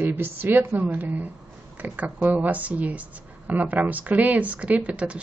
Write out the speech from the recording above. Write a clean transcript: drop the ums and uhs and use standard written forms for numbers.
Бесцветным или какой у вас есть. Она прям склеит, скрепит это.